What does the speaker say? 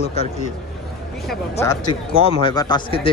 আর কি যাত্রী কম হয়, বাট আজকে।